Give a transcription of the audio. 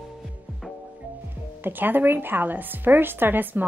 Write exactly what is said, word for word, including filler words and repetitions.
The Catherine Palace first started small.